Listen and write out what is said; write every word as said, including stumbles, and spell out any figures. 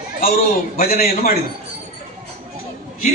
ಅವರು ಭಜನೆಯನ್ನು ಮಾಡಿದರು.